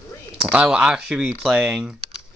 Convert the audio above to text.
I will actually be playing.